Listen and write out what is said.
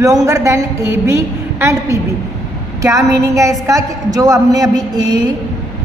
Longer than AB and PB। क्या meaning है इसका कि जो हमने अभी ए